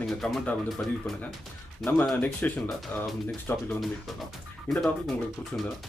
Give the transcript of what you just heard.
நீங்கள் கமெண்ட்டாக வந்து பதிவு பண்ணுங்கள். நம்ம நெக்ஸ்ட் செஷனில் நெக்ஸ்ட் டாப்பிக்கில் வந்து மீட் பண்ணலாம். இந்த டாபிக் உங்களுக்கு பிடிச்சிருந்தா